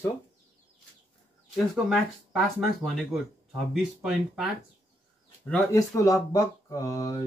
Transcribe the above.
हो। यसको marks, pass marks भनेको 26.5 र यसको लगभग।